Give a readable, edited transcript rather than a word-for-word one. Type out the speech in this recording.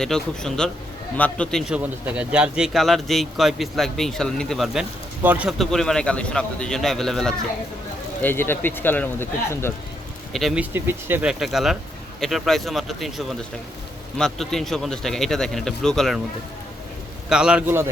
এটাও খুব সুন্দর, মাত্র 350 টাকা। যার যেই কালার যেই কয় পিস লাগবে ইনশাল্লাহ নিতে পারবেন। পর্যাপ্ত পরিমাণে কালেকশন আপনাদের জন্য অ্যাভেলেবেল আছে। এই যেটা পিচ কালারের মধ্যে খুব সুন্দর, এটা মিষ্টি পিচ টাইপের একটা কালার, এটার প্রাইসও মাত্র 350 টাকা, মাত্র 350 টাকা। এটা দেখেন, এটা ব্লু কালারের মধ্যে, কালারগুলো।